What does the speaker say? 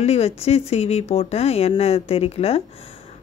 வச்சு சீவி போட்டேன், எண்ணெய் தெறிக்கல.